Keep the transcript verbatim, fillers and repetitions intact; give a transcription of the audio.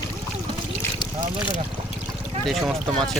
যে সমস্ত মাছের।